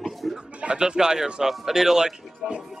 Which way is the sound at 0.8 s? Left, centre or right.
Centre.